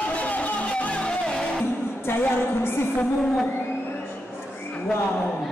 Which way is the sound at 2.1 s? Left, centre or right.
Left.